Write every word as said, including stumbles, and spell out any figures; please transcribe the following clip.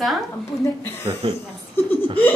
Un bonnet. Merci.